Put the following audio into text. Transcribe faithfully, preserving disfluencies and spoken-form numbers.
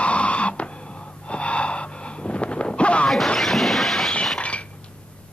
(no speech)